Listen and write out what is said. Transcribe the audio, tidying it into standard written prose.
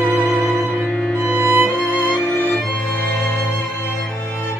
(no speech)